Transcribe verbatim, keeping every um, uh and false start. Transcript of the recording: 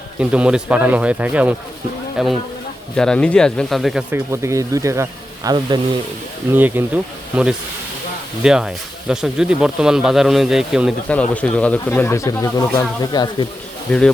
কিন্তু মরিচ পাঠানো হয়ে থাকে এবং এবং যারা নিজে আসবেন তাদের কাছ থেকে প্রতি কেজি দুই টাকা আলাদা নিয়ে নিয়ে কিন্তু মরিচ দেওয়া হয়। দর্শক, যদি বর্তমান বাজার অনুযায়ী কেউ নিতে চান অবশ্যই যোগাযোগ করবেন দেশের যে কোনো প্রান্ত থেকে। আজকের ভিডিও।